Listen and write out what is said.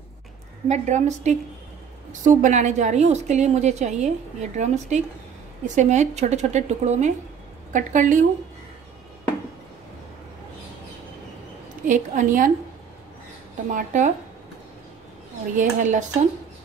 मैं drum stick soup बनाने जा रही हूँ, उसके लिए मुझे चाहिए ये ड्रम स्टिक। इसे मैं छोटे छोटे टुकड़ों में कट कर ली हूँ। एक अनियन, टमाटर और ये है लहसुन।